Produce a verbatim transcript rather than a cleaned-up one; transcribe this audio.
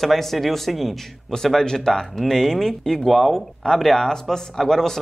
Vai inserir o seguinte: você vai digitar name igual, abre aspas, agora você